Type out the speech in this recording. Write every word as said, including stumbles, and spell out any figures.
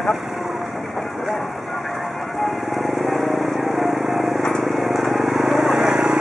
ครับ